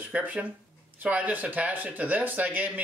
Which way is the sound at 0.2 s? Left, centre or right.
Right.